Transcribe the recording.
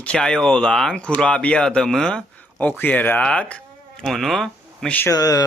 Hikaye olan Kurabiye Adamı okuyarak onu mışıl.